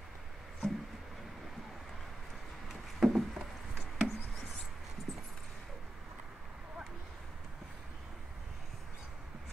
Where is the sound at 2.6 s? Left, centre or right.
Centre.